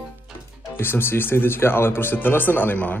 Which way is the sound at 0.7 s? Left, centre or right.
Left.